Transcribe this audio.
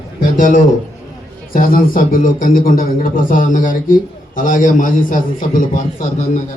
పెద్దలు శాసనసభ్యులు కందికుంట వెంకటప్రసాద్ అన్న గారికి, అలాగే మాజీ శాసనసభ్యులు పార్థసారథి అన్న గారికి.